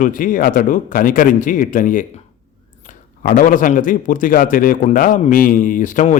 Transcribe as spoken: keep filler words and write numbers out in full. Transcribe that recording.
చూచి అతడు కనికరించి ఇట్లనియే, అడవుల సంగతి పూర్తిగా తెలియకుండా మీ ఇష్టం.